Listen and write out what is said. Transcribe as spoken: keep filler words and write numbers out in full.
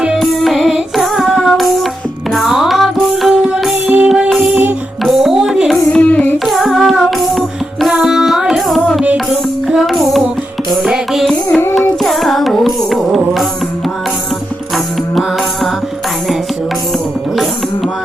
నా గురువు నీవై బోధించావు, నాలోని దుఃఖము తొలగించావు. అమ్మా అమ్మా అనసూయమ్మ.